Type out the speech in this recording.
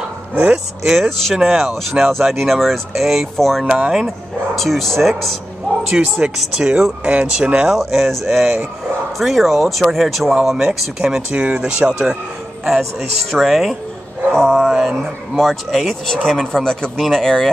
This is Chanel. Chanel's ID number is A4926262, and Chanel is a 3-year-old short-haired Chihuahua mix who came into the shelter as a stray on March 8th. She came in from the Covina area.